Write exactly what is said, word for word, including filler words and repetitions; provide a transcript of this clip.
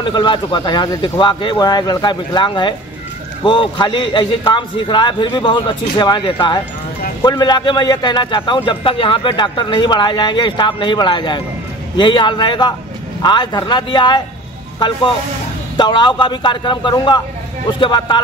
निकलवा चुका था यहाँ से दिखवा के। वो यहाँ एक लड़का विकलांग है, वो खाली ऐसे काम सीख रहा है, फिर भी बहुत अच्छी सेवाएं देता है। कुल मिला के मैं ये कहना चाहता हूँ, जब तक यहाँ पे डॉक्टर नहीं बढ़ाए जाएंगे, स्टाफ नहीं बढ़ाया जाएगा, यही हाल रहेगा। आज धरना दिया है, कल को दौड़ाव का भी कार्यक्रम करूँगा, उसके बाद ताला।